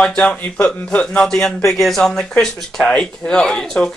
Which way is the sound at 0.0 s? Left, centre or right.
Centre.